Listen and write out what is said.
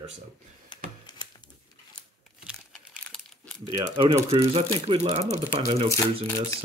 So, but yeah, Oneil Cruz. I think I'd love to find Oneil Cruz in this.